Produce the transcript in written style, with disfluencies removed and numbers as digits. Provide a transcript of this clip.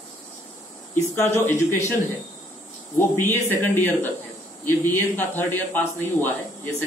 इसका जो एजुकेशन है वो BA second year तक है। ये बीए का थर्ड ईयर पास नहीं हुआ है, ये।